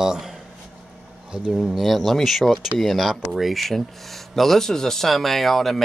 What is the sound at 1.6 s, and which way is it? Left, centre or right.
Speech, centre.